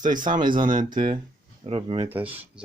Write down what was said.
Z tej samej zanęty robimy też.